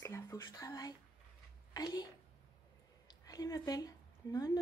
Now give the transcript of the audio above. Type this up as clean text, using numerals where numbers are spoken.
Là, faut que je travaille. Allez. Allez, ma belle. Non, non.